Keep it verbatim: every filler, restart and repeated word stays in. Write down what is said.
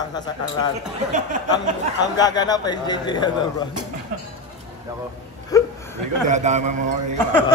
Ang, ang, ang, ang, ang gaganap ay J J Helterbrand. Ako. Hindi ko, dinadama mo ako.